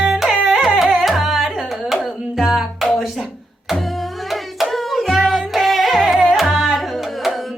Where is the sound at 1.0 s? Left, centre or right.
Centre.